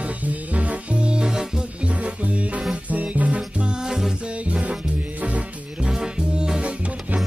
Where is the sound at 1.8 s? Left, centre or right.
Right.